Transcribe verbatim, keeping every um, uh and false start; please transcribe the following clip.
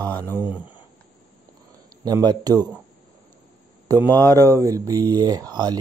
Number two, tomorrow will be a holiday.